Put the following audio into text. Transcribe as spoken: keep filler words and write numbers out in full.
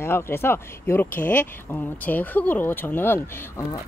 그래서 요렇게 어, 제 흙으로 저는 어,